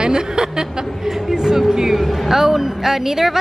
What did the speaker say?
He's so cute. Oh, neither of